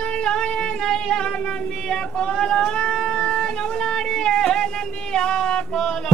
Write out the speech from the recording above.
ಏನಯ್ಯ ನಂದಿಯ ಕೋಲ, ನವಲಾಡಿ ನಂದಿಯ ಕೋಲ.